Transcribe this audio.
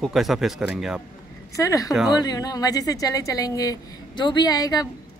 को कैसा फेस करेंगे आप? सर बोल रही हूँ ना, मज़े से चलेंगे, जो भी आएगा।